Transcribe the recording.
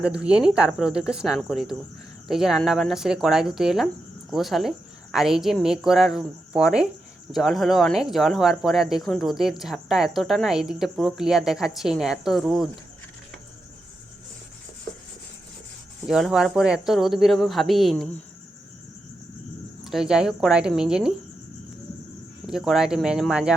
ধুয়ে নিই, তারপরে ওদেরকে স্নান করিয়ে দেবো। তো এই যে রান্না বান্না সেরে কড়াই ধুতে এলাম গোশালে। আর এই যে মেঘ করার পরে জল হলো অনেক, জল হওয়ার পরে আর দেখুন রোদের ঝাপটা এতটা না, এদিকটা পুরো ক্লিয়ার দেখাচ্ছেই না, এত রোদ। জল হওয়ার পরে এত রোদ বেরোবে ভাবিই নি। তো যাই হোক, কড়াইটা মেজে নিই। যে কড়াইটা মাজা।